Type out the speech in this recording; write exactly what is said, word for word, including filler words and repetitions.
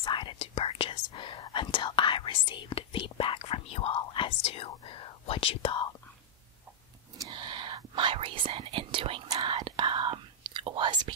Decided to purchase until I received feedback from you all as to what you thought. My reason in doing that um, was